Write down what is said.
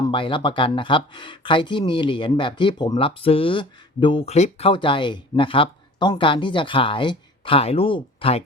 ำใบรับประกันนะครับ ใครที่มีเหรียญแบบที่ผมรับซื้อดูคลิปเข้าใจนะครับ ต้องการที่จะขายถ่ายรูปถ่าย